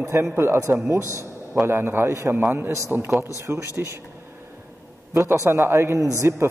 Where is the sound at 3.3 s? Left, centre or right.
Right.